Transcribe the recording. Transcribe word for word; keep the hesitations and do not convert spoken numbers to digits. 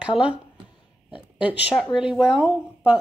colour. It shut really well, but